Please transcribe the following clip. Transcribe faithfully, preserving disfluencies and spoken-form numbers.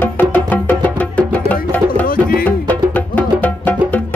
You're so lucky.